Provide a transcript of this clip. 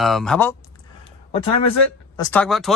How about, what time is it? Let's talk about toilet.